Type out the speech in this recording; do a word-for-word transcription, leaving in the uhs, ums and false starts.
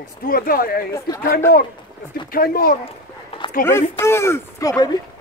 Do or die, ey. Es gibt keinen Morgen. Es gibt keinen Morgen. Let's go, baby. Let's go, baby.